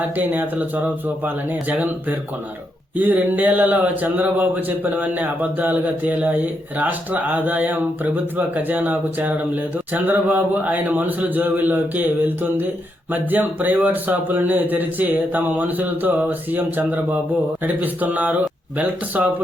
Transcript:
Party నేతలు చొరవ చూపాలని జగన్ పేర్కొన్నారు. ఈ 2 ఏళ్లలో చంద్రబాబు చెప్పినవన్నీ అబద్ధాలుగా తేలాయి. రాష్ట్ర ఆదాయం ప్రభుత్వ ఖజానాకు చేరడం లేదు. చంద్రబాబు ఆయన మనుషుల జోబీల్లోకి వెళ్తుంది. మద్యం ప్రైవేటు షాపులను తెరిచి తమ మనుషులతో సీఎం చంద్రబాబు నడిపిస్తున్నారు. బెల్ట్ షాపులు.